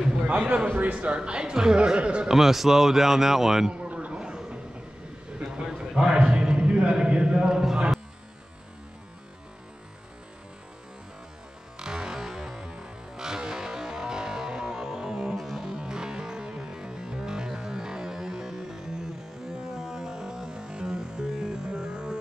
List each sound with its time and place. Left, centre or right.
0.7 s a man's voice: right
0.9 s speech: right
2.0 s speech: right
2.2 s speech: centre
3.8 s a sound: right
5.6 s a sound: centre
11.8 s music: centre
15.3 s music: centre
15.6 s music: centre
19.8 s music: centre